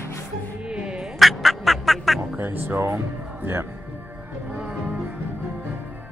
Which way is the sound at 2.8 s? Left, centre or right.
Right.